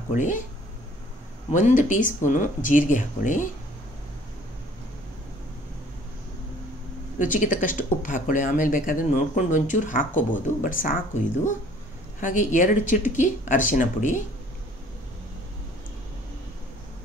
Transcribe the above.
ಹಾಕ್ಕೊಳ್ಳಿ. 1 tea spoon ಜೀರಿಗೆ ಹಾಕ್ಕೊಳ್ಳಿ. ರುಚಿಗೆ ತಕ್ಕಷ್ಟು ಉಪ್ಪು ಹಾಕ್ಕೊಳ್ಳಿ. ಆಮೇಲೆ ಬೇಕಾದರೆ ನೋಡ್ಕೊಂಡು ಒಂಚೂರು ಹಾಕ್ಕೋಬೋದು, ಬಟ್ ಸಾಕು ಇದು. ಹಾಗೆ 2 ಚಿಟಕಿ ಅರಿಶಿನ ಪುಡಿ.